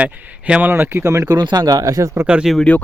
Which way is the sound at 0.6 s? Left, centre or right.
Right.